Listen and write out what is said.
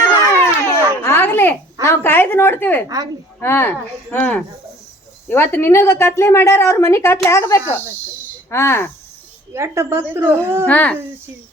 ಆಗ್ಲಿ, ನಾವ್ ಕಾಯ್ದು ನೋಡ್ತೀವಿ. ಹಾ ಹಾ ಇವತ್ತು ನಿನಗ ಕತ್ಲೆ ಮಾಡ್ಯಾರ, ಅವ್ರ ಮನಿ ಕತ್ಲೆ ಆಗ್ಬೇಕು. ಹಾ. ಎಷ್ಟ್ ಭಕ್ತರು. ಹಾ.